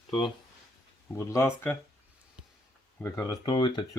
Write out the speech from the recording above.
То, будь ласка, використовуйте цю.